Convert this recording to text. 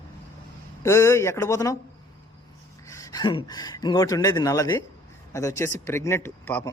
ఎక్కడ పోతున్నావు? ఇంకోటి ఉండేది నల్లది, అది వచ్చేసి ప్రెగ్నెంట్ పాపం.